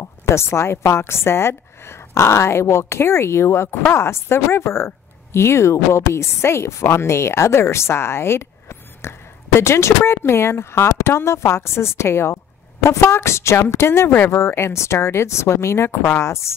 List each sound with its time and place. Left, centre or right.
0.0 s speech: left